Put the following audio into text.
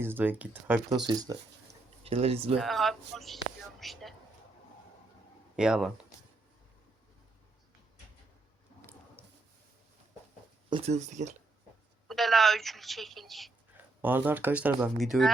İzle git. Hypnos izle. Bir şeyler izle. Ya, Hypnos izliyorum işte. Yalan. Hadi hızlı gel. Bu da la üçlü çekiliş. Bu arada arkadaşlar ben videoyu